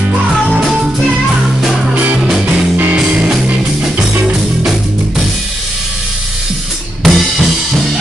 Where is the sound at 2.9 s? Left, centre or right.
Right.